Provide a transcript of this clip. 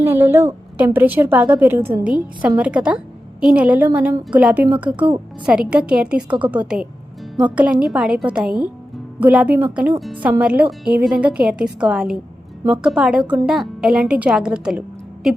నెలలో టెంపరేచర్ బాగా పెరుగుతుంది, సమ్మర్ కదా. ఈ నెలలో మనం గులాబీ మొక్కకు సరిగ్గా కేర్ తీసుకోకపోతే మొక్కలన్నీ పాడైపోతాయి. గులాబీ మొక్కను సమ్మర్లో ఏ విధంగా కేర్ తీసుకోవాలి, మొక్క పాడవకుండా ఎలాంటి జాగ్రత్తలు.